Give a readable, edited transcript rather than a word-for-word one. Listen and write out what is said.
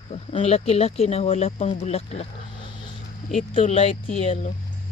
Ang laki-laki na wala pang bulaklak. Ito light yellow.